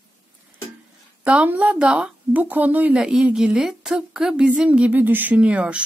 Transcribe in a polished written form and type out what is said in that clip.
Damla da bu konuyla ilgili tıpkı bizim gibi düşünüyor.